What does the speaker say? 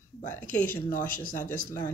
But occasionally nauseous. I just learned.